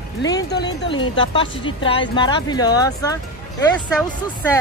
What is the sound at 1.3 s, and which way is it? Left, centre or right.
Speech, centre.